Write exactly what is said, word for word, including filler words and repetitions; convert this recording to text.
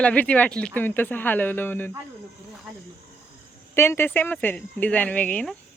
मला भीती वाटली तुम्ही तसं हलवलं म्हणून. ते न ते सेमच आहे, डिझाईन वेगळी ना.